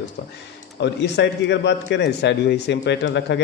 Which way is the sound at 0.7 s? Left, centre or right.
Left.